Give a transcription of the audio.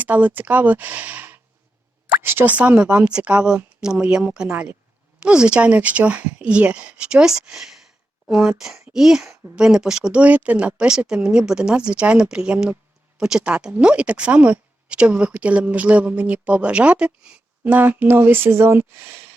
Стало цікаво, що саме вам цікаво на моєму каналі. Ну, звичайно, якщо є щось, от, і ви не пошкодуєте, напишете, мені буде надзвичайно приємно почитати. Ну і так само, що б ви хотіли, можливо, мені побажати на новий сезон.